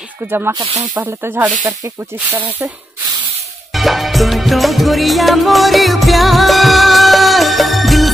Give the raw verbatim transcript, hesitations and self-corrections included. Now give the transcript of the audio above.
इसको जमा करते हैं पहले तो झाड़ू करके कुछ इस तरह से। तुम तो गोरिया मोर प्यार।